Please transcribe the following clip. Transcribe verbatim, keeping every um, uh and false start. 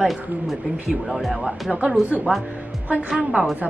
คือเหมือนเป็นผิวเราแล้วอะเราก็รู้สึกว่าค่อนข้างเบาส